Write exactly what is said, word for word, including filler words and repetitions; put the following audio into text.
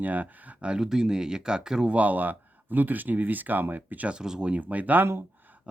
Людини, яка керувала внутрішніми військами під час розгонів Майдану.